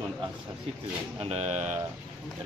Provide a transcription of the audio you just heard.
As a citizen and